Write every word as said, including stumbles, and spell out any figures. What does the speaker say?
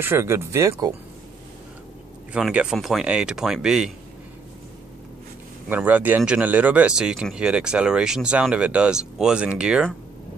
Actually a good vehicle if you want to get from point A to point B. I'm gonna rev the engine a little bit so you can hear the acceleration sound if it does was in gear.